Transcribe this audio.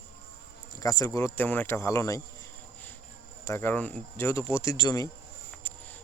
গাছের গ্রোথ তেমন একটা ভালো নাই, তার কারণ যেহেতু পতিত জমি।